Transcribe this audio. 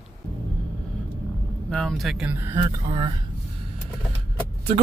Now I'm taking her car to go.